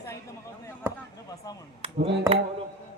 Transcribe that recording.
पुन्हा एकदा.